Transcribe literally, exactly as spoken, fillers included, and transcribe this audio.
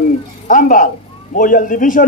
Ambal Moyal Division.